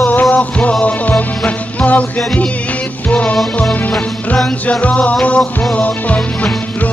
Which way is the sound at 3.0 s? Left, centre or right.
Left.